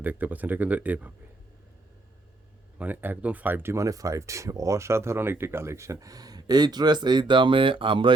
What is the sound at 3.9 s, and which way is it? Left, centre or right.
Speech, right.